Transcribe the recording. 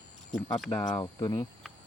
ปุ่ม up down ตัวนี้